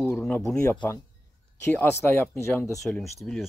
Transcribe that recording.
Uğruna bunu yapan ki asla yapmayacağını da söylemişti biliyorsunuz.